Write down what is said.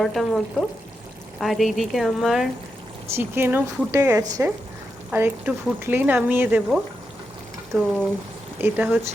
12টা মতো। আর এইদিকে আমার চিকেনও ফুটে গেছে, আর একটু ফুটলেই নামিয়ে দেব। তো এটা হচ্ছে।